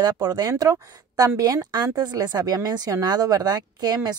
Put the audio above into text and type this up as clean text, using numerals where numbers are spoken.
Por dentro. También antes les había mencionado, ¿verdad?, que me